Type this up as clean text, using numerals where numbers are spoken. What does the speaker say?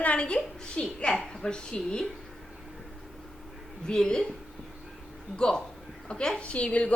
ആണെങ്കിൽ ഷീ അല്ലേ? അപ്പൊ she will go. Okay, she will go.